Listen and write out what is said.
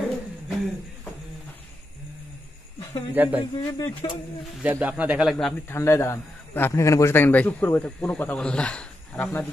জায়েদ ভাই, জায়েদ ভাই, আপনার দেখা লাগবে, আপনি ঠান্ডায় দাঁড়ান। আপনি এখানে বসে থাকেন ভাই, চুপ করে বসে থাকেন, কোনো কথা বলবেন না। আর আপনার।